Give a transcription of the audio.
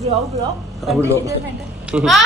Vlog.